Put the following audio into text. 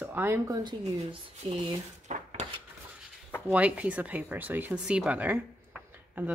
So I am going to use a white piece of paper so you can see better. And